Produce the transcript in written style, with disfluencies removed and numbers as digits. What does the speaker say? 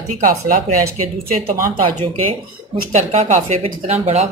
काफ़िला कुरैश के दूसरे तमाम ताजरों के मुश्तरका काफ़िले पर जितना बड़ा।